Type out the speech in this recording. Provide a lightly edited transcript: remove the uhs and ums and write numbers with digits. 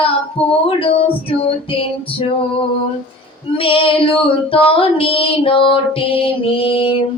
ఎల్లప్పుడూ స్తుతించు, మేలుతో నీ నోటిని.